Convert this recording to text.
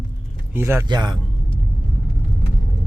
มีลาดยาง